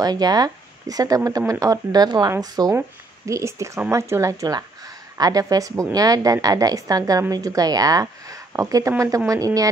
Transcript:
Aja. Bisa teman-teman order langsung di Istiqamah Cula Cula. Ada Facebooknya dan ada Instagramnya juga ya. Oke teman-teman, ini.